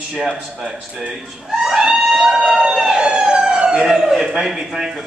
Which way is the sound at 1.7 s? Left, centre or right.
Centre.